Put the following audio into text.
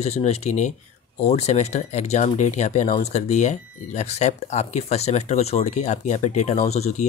University ने odd semester exam date यहाँ पे अनाउंस कर दी है, एक्सेप्ट आपकी फर्स्ट सेमेस्टर को छोड़ के आपकी यहाँ पे डेट अनाउंस हो चुकी है।